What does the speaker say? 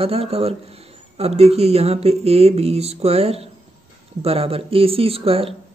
आधार का वर्ग। अब देखिए यहाँ पे AB square बराबर AC square.